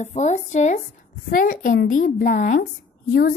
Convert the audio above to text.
The first is fill in the blanks using.